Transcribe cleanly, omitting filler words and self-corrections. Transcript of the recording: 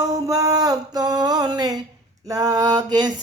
ભક્તોને લાગે.